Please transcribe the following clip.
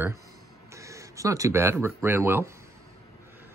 It's not too bad. It ran well.